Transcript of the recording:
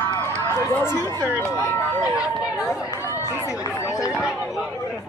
So it's 2:30. She say like 3:30?